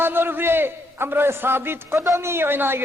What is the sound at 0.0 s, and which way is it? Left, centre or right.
A man's voice, right.